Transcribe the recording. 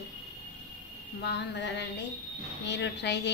బాగుంది కదండి, మీరు ట్రై.